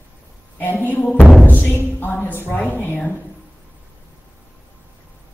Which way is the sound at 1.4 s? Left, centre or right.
Left.